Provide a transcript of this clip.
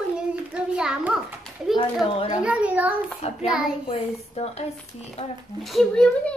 Ne ritroviamo. Allora, apriamo questo. Eh sì, ora Ci voglio vedere.